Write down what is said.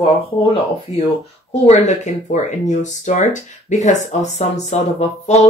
For a whole lot of you who were looking for a new start because of some sort of a